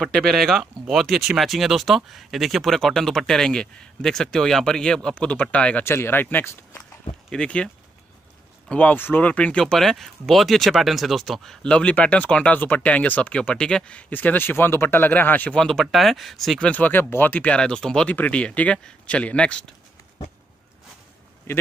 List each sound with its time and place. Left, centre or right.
0.0 s speech: centre
5.9 s speech: left
7.2 s speech: centre
11.6 s speech: centre
14.1 s speech: left
15.5 s speech: centre
16.6 s speech: left
17.6 s speech: centre